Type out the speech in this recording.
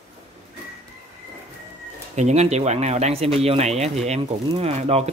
Thì những anh chị bạn nào đang xem video này thì em cũng đo kích.